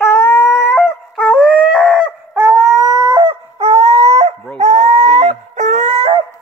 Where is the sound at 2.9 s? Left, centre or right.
Right.